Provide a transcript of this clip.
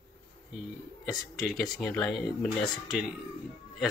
এই এসএফটির ক্যাসিংয়ের লাইন, মানে এসএফটির।